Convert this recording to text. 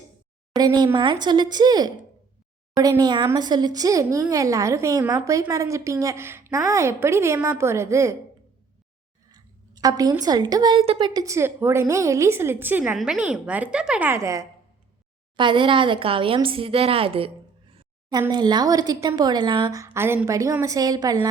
உடனே மான் சொல்லுச்சு. உடனே ஆமை சொல்லுச்சு, நீங்கள் எல்லாரும் வேகமாக போய் மறைஞ்சுப்பீங்க, நான் எப்படி வேகமாக போகிறது அப்படின்னு சொல்லிட்டு வருத்தப்பட்டுச்சு. உடனே எலி சொல்லிச்சு, நண்பனே வருத்தப்படாத, பதறாத காவியம் சிதறாது. நம்ம எல்லாம் ஒரு திட்டம் போடலாம், அதன்படி நம்ம செயல்படலாம்.